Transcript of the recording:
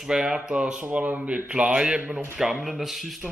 Vært, og så var der et plejehjem med nogle gamle nazister.